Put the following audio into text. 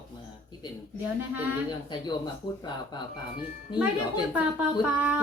มาที่เป็น เดี๋ยวนะคะ เป็นเรื่องแต่โยมมาพูดเปล่าเปล่าเปล่านี่นี่ ไม่ได้พูดเปล่าเปล่าเปล่า